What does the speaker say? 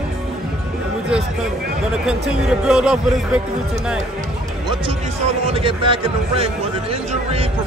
And we're just gonna continue to build up for this victory tonight. What took you so long to get back in the ring? Was it injury,